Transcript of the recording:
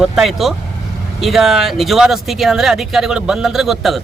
ಗೊತ್ತಾಯಿತು. ಈಗ ನಿಜವಾದ ಸ್ಥಿತಿ ಏನಂದರೆ ಅಧಿಕಾರಿಗಳು ಬಂದಂದ್ರೆ ಗೊತ್ತಾಗುತ್ತೆ.